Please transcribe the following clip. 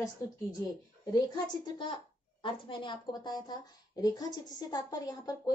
प्रस्तुत कीजिए। रेखा चित्र का अर्थ मैंने आपको बताया था। रेखा चित्र से तात्पर्य यहाँ पर कोई